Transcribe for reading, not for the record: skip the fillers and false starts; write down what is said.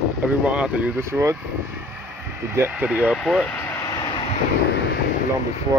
Everyone had to use this road to get to the airport. Long before.